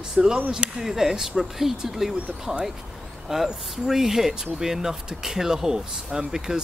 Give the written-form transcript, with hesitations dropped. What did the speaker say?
So long as you do this repeatedly with the pike, 3 hits will be enough to kill a horse, because